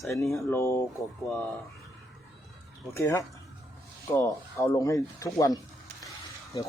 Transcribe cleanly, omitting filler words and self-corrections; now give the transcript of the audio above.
ไซส์นี้ฮะโลกว่าๆโอเคฮะ ก็เอาลงให้ทุกวัน